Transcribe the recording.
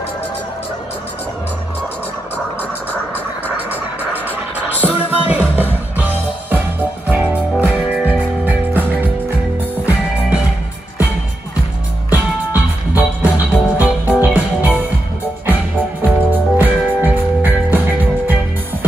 Sulle mani!